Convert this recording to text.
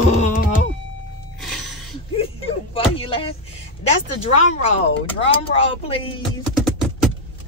Why you laugh? That's the drum roll. Drum roll, please.